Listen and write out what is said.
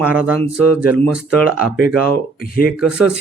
महाराजांचं जन्मस्थळ आपेगाव हे कसं?